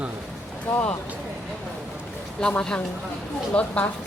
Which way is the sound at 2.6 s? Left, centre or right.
Centre.